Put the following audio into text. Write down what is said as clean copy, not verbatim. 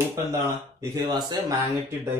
Loop എന്താണ്? Behave as a magnetic.